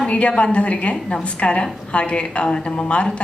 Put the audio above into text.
Media ಬಾಂಧವರಿಗೆ ನಮಸ್ಕಾರ. ಹಾಗೆ ನಮ್ಮ ಮಾರುತ.